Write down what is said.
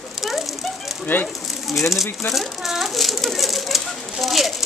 ఏయ్, మీరెందుకు పీకుతున్నారు? Here.